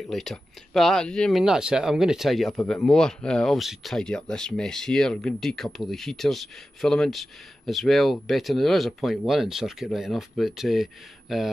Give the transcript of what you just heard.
Later. But I mean, that's it. I'm going to tidy it up a bit more. Obviously tidy up this mess here. I'm going to decouple the heaters, filaments as well. Better. There is a 0.1 in circuit right enough, but